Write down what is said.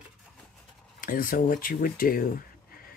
And so what you would do